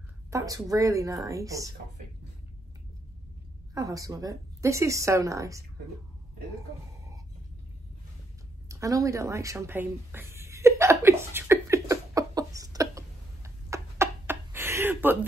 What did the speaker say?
That's really nice. Oh, it's coffee. I'll have some of it. This is so nice. Is it coffee? I normally don't like champagne. I was dripping over my stuff. But